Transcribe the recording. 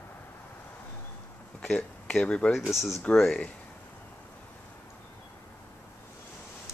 Okay, everybody, this is Gray.